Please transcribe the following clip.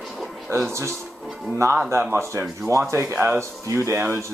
It's just not that much damage. You want to take as few damage